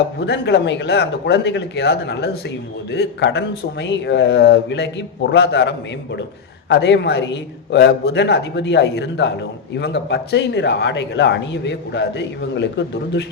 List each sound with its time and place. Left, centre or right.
0.2 s a man's voice: left